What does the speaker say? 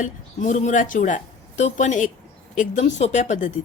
मुरमुरा चिवडा, तो पण एकदम सोप्या पद्धतीत.